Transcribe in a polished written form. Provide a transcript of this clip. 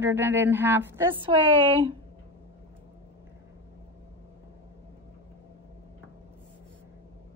It in half this way.